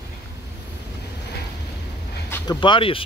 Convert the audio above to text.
The body is